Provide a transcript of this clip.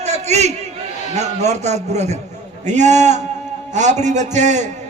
કી નોરતા પૂરા થયા. અહીંયા આપણી વચ્ચે.